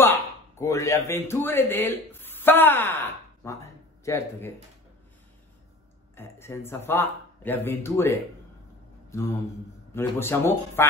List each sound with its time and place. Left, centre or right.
0.0 s speech: centre
6.1 s speech: centre
9.9 s speech: centre